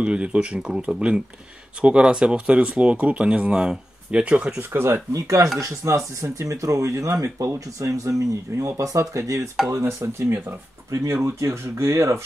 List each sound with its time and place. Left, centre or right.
0.0 s speech: right
5.1 s speech: right
9.7 s speech: right
10.9 s speech: right